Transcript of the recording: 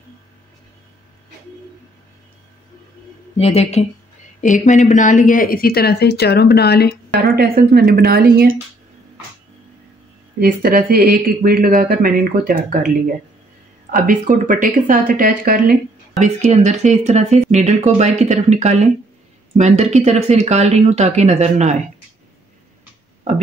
ये देखें, एक मैंने बना लिया है। इसी तरह से चारों बना लें। चारों टैसल्स मैंने बना ली हैं। इस तरह से एक एक बीड लगाकर मैंने इनको तैयार कर लिया है। अब इसको दुपट्टे के साथ अटैच कर लें। अब इसके अंदर से इस तरह से नीडल को बाहर की तरफ निकालें। मैं अंदर की तरफ से निकाल रही हूँ ताकि नज़र ना आए। अब।